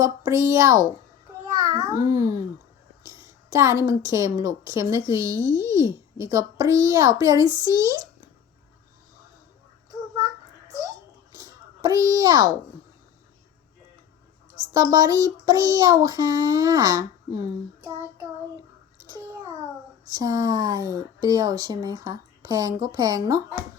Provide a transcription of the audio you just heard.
ว่าเปรี้ยว เปรี้ยว จ้านี่มันเค็มลูก เค็มนี่คืออีนี่ก็เปรี้ยว เปรี้ยวนี่สิ เปรี้ยว สตรอเบอรี่เปรี้ยวค่ะ เปรี้ยว ใช่ เปรี้ยวใช่ไหมคะ แพงก็แพงเนาะ